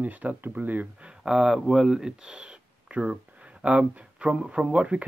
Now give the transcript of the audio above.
Start to believe. Well, it's true. From what we